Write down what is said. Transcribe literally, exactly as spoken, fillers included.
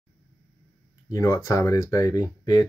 You know what time it is, baby. Beer.